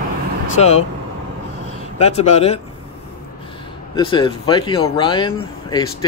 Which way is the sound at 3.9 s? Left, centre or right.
Centre.